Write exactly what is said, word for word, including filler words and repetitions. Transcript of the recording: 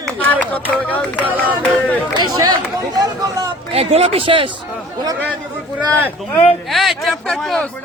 আর কত গাল জ্বালাবে? এই শেষ, এই গোলাপি শেষ। এই চ্যাপ্টার ক্লোজ।